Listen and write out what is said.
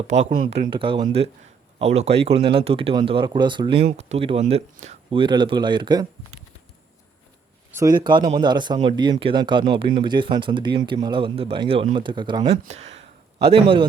பார்க்கணும் அப்படின்றதுக்காக வந்து அவ்வளோ கை குழந்தையெல்லாம் தூக்கிட்டு வந்து வரக்கூடாது சொல்லியும் தூக்கிட்டு வந்து உயிரிழப்புகள் ஆகிருக்கு. ஸோ இதுக்கு காரணம் வந்து அரசாங்கம், டிஎம்கே தான் காரணம் அப்படின்னு விஜய் ஃபேன்ஸ் வந்து டிஎம்கே மேலே வந்து பயங்கர வன்மத்தை கேட்குறாங்க. அதே மாதிரி.